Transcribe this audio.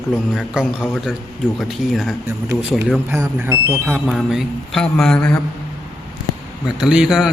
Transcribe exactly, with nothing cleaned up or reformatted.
ลงนะกล้องเขาก็จะอยู่กับที่นะฮะเดี๋ยวมาดูส่วนเรื่องภาพนะครับว่าภาพมาไหมภาพมานะครับ แบตเตอรี่ก็